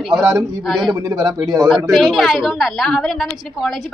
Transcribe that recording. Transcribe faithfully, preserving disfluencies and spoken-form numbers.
അവരാരും ഈ വീഡിയോന്റെ മുന്നിൽ വരാൻ പേടിയായത് പേടി ആയതുകൊണ്ടല്ല, അവരെന്താന്ന് വെച്ചിട്ട് കോളേജ്.